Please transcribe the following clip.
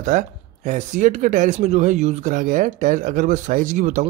जाता है। सीएट का टायर इसमें जो है यूज़ करा गया है। टायर अगर मैं साइज़ की बताऊँ।